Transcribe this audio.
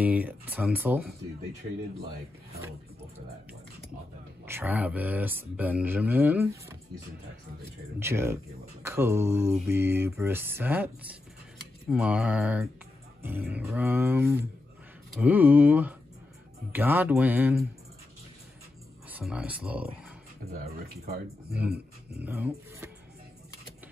Tunsil. Dude, they traded like hella people for that one. Travis Benjamin. Houston Texans, they traded Jacoby Brissett. Mark Ingram. Ooh, Godwin. That's a nice little. Is that a rookie card? No.